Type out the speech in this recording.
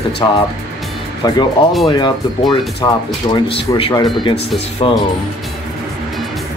The top. If I go all the way up, the board at the top is going to squish right up against this foam.